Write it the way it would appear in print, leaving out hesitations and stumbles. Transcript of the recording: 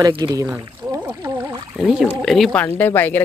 പോലൊക്കെ ഇരിക്കുന്നത്. എനിക്ക് പണ്ടേ ഭയങ്കര.